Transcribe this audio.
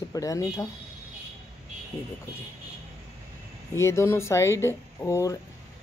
पड़ा नहीं था। ये देखो जी, ये दोनों साइड और।